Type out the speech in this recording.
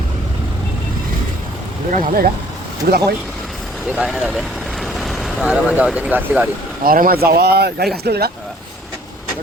पुढे काय झालंय का? पुढे दाखव भाई. ते काय नाही झालं, आरामात जावं. त्यांनी घातली गाडी. आरामात जावा. गाडी घासली होती का?